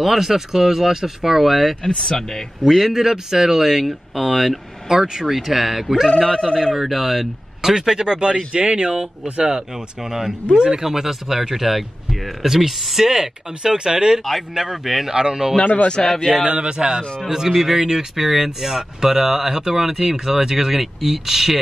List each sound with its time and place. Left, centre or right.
0.0 s speech: centre
2.0 s speech: centre
2.8 s speech: centre
5.3 s speech: centre
6.0 s speech: centre
6.7 s speech: centre
7.7 s speech: centre
15.6 s speech: left
16.4 s speech: right
17.3 s speech: centre